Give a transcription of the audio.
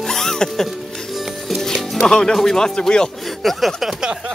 Oh no, we lost a wheel.